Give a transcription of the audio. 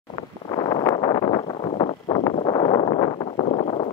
(no speech)